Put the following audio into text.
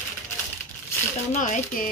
Tsis tau noj ces.